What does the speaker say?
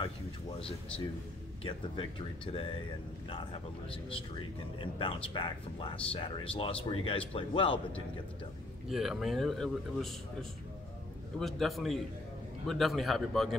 How huge was it to get the victory today and not have a losing streak and bounce back from last Saturday's loss where you guys played well but didn't get the W? Yeah, I mean, it was definitely, we're definitely happy about getting